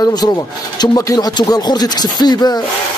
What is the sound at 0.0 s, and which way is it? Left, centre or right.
Speech, left.